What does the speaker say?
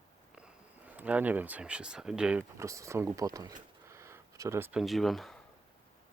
Ja nie wiem, co im się dzieje po prostu z tą głupotą. Wczoraj spędziłem.